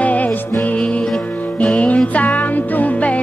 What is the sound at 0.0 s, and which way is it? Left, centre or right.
Music, left.